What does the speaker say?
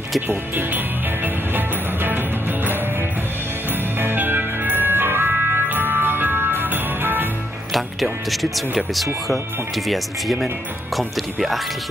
Geboten. Dank der Unterstützung der Besucher und diversen Firmen konnte die beachtliche